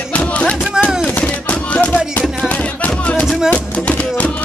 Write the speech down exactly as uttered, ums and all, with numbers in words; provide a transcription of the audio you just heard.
Mansuma, Mafari gana, Mansuma.